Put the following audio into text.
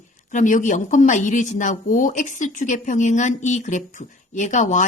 그럼 여기 0,2를 지나고 x축에 평행한 이 그래프, 얘가